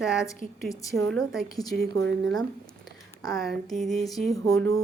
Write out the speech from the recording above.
তাই আজকে একটু ইচ্ছে হলো, তাই খিচুড়ি করে নিলাম। আর দিয়ে দিয়েছি হলুদ।